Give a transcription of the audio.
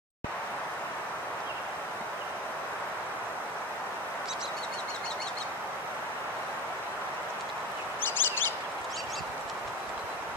(no speech)